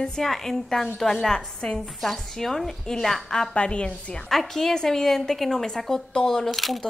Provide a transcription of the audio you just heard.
En tanto a la sensación y la apariencia. Aquí es evidente que no me sacó todos los puntos.